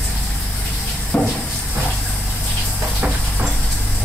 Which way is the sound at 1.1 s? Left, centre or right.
Centre.